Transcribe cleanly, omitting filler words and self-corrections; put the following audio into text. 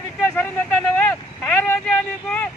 విఘ్నేశ్వరం వద్దన్నావో ఆ రోజే నీకు.